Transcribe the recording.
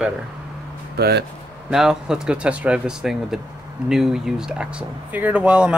Better. But now let's go test drive this thing with the new used axle. Figured while I'm